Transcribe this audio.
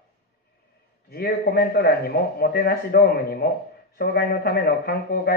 自由コメント欄にも、もてなしドームにも、障害のための観光ガイ